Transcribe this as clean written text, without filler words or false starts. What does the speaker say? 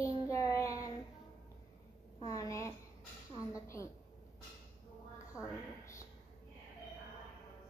Finger and on it, on the paint colors.